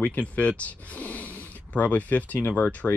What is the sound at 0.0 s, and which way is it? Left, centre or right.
Speech, left.